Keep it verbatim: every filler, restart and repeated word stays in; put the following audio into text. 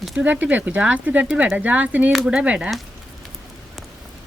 ಇಷ್ಟು ಗಟ್ಟಿ ಬೇಕು, ಜಾಸ್ತಿ ಗಟ್ಟಿ ಬೇಡ, ಜಾಸ್ತಿ ನೀರು ಕೂಡ ಬೇಡ.